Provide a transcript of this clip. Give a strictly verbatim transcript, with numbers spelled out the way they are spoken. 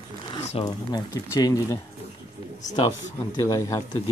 So I'm gonna keep changing the stuff until I have to give.